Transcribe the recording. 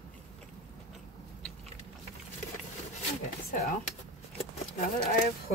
Okay, so now that I have